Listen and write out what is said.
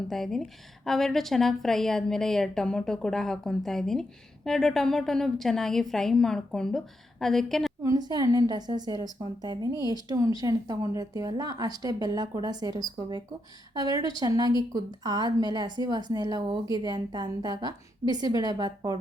ಇದ್ದೀನಿ. ಅವೆರಡು ಚೆನ್ನಾಗಿ ಫ್ರೈ ಆದಮೇಲೆ ಎರಡು ಟೊಮೊಟೊ ಕೂಡ ಹಾಕ್ಕೊತಾ ಇದ್ದೀನಿ. ಎರಡು ಟೊಮೊಟೊನು ಚೆನ್ನಾಗಿ ಫ್ರೈ ಮಾಡಿಕೊಂಡು ಅದಕ್ಕೆ ಹುಣಸೆ ಹಣ್ಣಿನ ರಸ ಸೇರಿಸ್ಕೊತಾ ಇದ್ದೀನಿ. ಎಷ್ಟು ಹುಣಸೆ ಹಣ್ಣು ತೊಗೊಂಡಿರ್ತೀವಲ್ಲ ಅಷ್ಟೇ ಬೆಲ್ಲ ಕೂಡ ಸೇರಿಸ್ಕೋಬೇಕು. ಅವೆರಡು ಚೆನ್ನಾಗಿ ಕುದ್ದು ಆದಮೇಲೆ ಹಸಿ ವಾಸನೆ ಎಲ್ಲ ಹೋಗಿದೆ ಅಂತ ಅಂದಾಗ ಬಿಸಿಬೇಳೆಬಾತ್ ಪೌಡ್ರ್.